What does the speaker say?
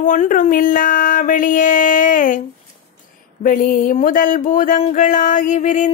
ஒன்றுமில்லா வெளியே. வெளி முதல் பூதங்களாகி விரிந்து.